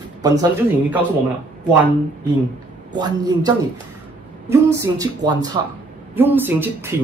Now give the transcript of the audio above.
本身就已经告诉我们了，观音，观音叫你用心去观察，用心去听。